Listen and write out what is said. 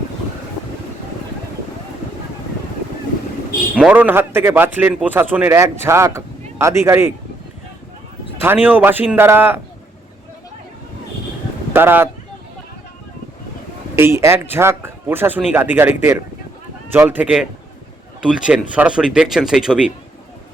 মরণ হাত থেকে বাঁচলেন প্রশাসনের এক ঝাঁক আধিকারিক। স্থানীয় বাসিন্দারা তারা এই এক ঝাঁক প্রশাসনিক আধিকারিকদের জল থেকে তুলছেন, সরাসরি দেখছেন সেই ছবি।